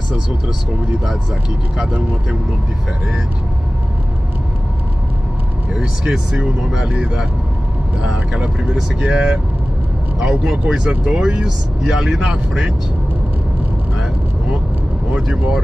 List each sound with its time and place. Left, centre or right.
5.8 s speech: centre
11.4 s speech: centre